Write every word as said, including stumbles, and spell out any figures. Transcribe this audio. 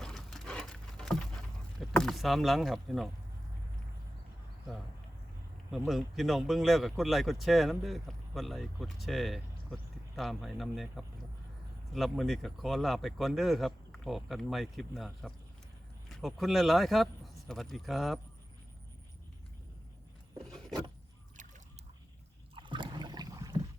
กระตุ้มสามหลังครับพี่น้อง ก็ เมื่อเบิ่งพี่น้องเบิ่งแล้วก็กดไลค์กดแชร์นำเด้อครับกดไลค์กดแชร์กดติดตามให้นำแน่ครับ สำหรับมื้อนี้ก็ขอลาไปก่อนเด้อครับพบกันใหม่คลิปหน้าครับ ขอบคุณหลาย ๆ ครับ สวัสดีครับ